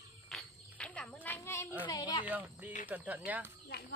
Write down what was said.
Em cảm ơn anh nha, em đi về đấy ạ. Đi cẩn thận nhá. Dạ vâng.